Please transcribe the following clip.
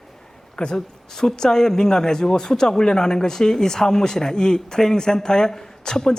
그래서 숫자에 민감해지고 숫자 훈련하는 것이 이 사무실에, 이 트레이닝 센터의 첫 번째.